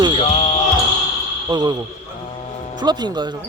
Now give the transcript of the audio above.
어이구 어이구. Flopping인가요 저거?